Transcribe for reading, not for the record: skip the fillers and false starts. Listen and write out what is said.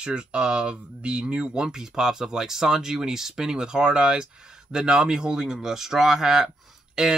Of the new One Piece pops of like Sanji when he's spinning with hard eyes, the Nami holding the straw hat, and